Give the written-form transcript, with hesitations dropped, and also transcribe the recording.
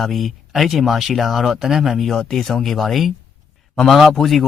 ပြီးအဲ့ဒီအချိန်မှာရှီလာကတော့တနက်မှန်ပြီးတော့တေဆုံးခဲ့ပါတယ်။မမကဖိုးစီကို